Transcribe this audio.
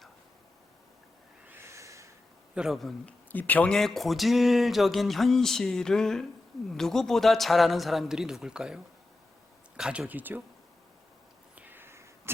여러분, 이 병의 고질적인 현실을 누구보다 잘 아는 사람들이 누굴까요? 가족이죠.